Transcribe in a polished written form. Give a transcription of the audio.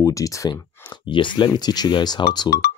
Holdit fame. Yes, let me teach you guys how to.